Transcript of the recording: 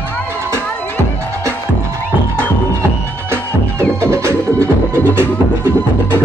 (no speech)